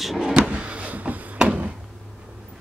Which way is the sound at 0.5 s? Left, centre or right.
Right.